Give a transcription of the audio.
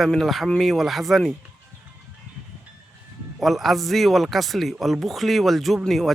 মিনাল হাম্মি ওয়াল হাজানি ওয়াল আজজি ওয়াল কাসলি ওয়াল বুখলি ওয়াল জুবনি ওয়া।